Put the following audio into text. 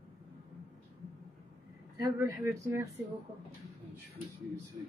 تهبل حبيبتي، merci beaucoup.